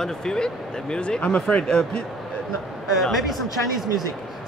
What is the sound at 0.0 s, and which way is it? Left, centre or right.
Speech, centre.